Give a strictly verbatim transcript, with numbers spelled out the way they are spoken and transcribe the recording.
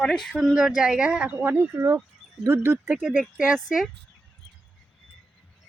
অনেক সুন্দর জায়গা, অনেক লোক দূর দূর থেকে দেখতে আসে।